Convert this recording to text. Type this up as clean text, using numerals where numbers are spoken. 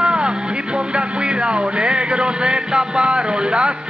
Y ponga cuidado, negro, se taparon las.